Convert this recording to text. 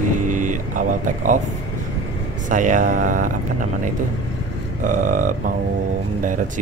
Di awal take off saya apa namanya itu mau mendarat.